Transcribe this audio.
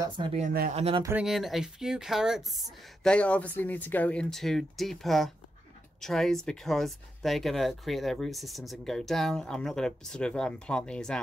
That's going to be in there. And then I'm putting in a few carrots. They obviously need to go into deeper trays because they're going to create their root systems and go down. I'm not going to sort of plant these out.